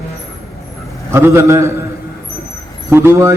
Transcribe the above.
അത് തന്നെ പൊതുവായി.